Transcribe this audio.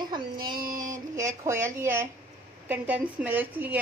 हमने लिया है खोया लिया है, कंडेंस मिल्क लिया।